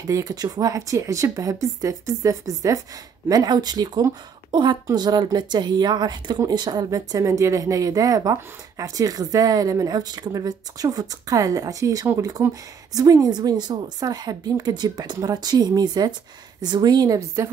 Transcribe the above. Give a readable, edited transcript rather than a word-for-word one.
حدايا كتشوفوها، عرفتي عجبها بزاف بزاف بزاف، ما نعاودش لكم. وهاد الطنجره البنات حتى هي غنحط لكم ان شاء الله البنات الثمن ديالها هنايا دابا، عرفتي غزاله ما نعاودش لكم البنات. شوفوا الثقال، عرفتي شنو نقول لكم، زوينين زوينين صراحة. بيم كتجيب بعض المرات شي هميزات زوينة بزاف.